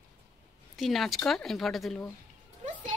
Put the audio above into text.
তুই নাচ কর, আমি ফটো তুলবো।